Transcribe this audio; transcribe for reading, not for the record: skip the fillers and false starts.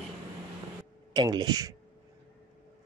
English.